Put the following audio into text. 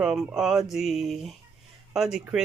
From all the.